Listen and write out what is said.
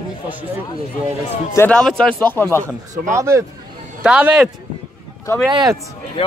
Der David soll es nochmal machen. David! David! Komm her jetzt!